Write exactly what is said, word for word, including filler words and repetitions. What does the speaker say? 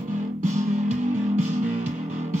(no speech)